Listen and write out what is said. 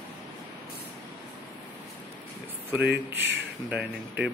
Fridge, dining table.